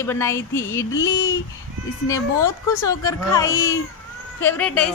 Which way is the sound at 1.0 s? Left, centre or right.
Left.